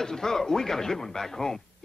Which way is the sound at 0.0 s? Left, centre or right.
Centre.